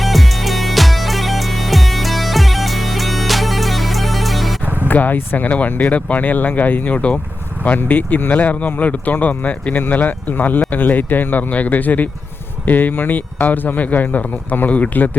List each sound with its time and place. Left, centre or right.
0.0 s music: centre
4.6 s music: right
4.9 s speech: left